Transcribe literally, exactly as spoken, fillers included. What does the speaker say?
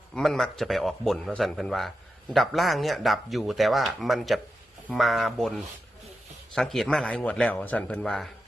มันมักจะไปออกบนว่าสั่นเพิ่นว่า ดับล่างเนี่ยดับอยู่แต่ว่ามันจะ มาบน สังเกตมาหลายงวดแล้วว่าสั่นเพิ่นว่า